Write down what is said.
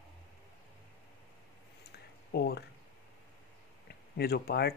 और ये जो पार्ट।